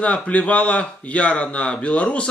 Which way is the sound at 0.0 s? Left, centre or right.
Left.